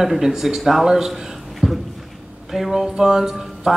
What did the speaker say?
$106. Payroll funds,